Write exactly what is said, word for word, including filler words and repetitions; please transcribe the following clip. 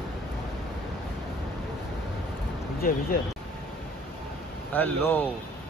Vijay Vijay hello.